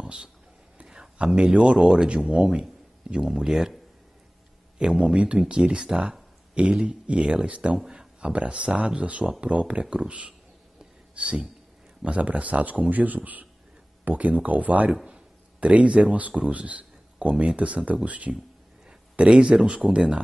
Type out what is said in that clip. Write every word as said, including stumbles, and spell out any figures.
Nós. A melhor hora de um homem, de uma mulher, é o momento em que ele está, ele e ela estão abraçados à sua própria cruz. Sim, mas abraçados como Jesus. Porque no Calvário, três eram as cruzes, comenta Santo Agostinho. Três eram os condenados.